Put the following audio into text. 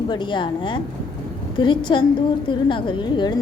படியான திருச்செந்தூர் திருநகரில்.